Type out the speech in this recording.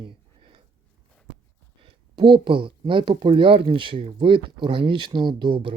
Попел – найпопулярніший вид органічного добрива.